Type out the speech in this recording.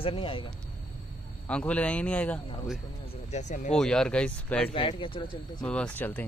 नजर नहीं आएगा। आंखों में लगाएंगे नहीं आएगा। जैसे हमें। ओ यार गाइस बैठ गया, चलो चलते हैं, बस चलते हैं।